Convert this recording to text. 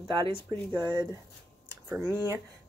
That is pretty good for me.